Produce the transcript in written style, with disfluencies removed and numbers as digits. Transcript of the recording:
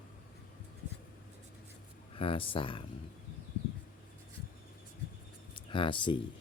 53 54